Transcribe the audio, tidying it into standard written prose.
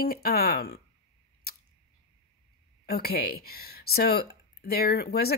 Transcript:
Okay, so there was a